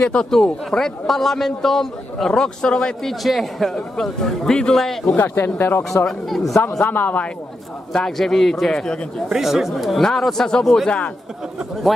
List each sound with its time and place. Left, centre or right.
0.0 s a man's voice: centre
3.0 s a man's voice: centre
5.1 s speech: left
6.0 s speech: centre
6.8 s a man's voice: left
7.9 s a man's voice: centre
9.3 s speech: centre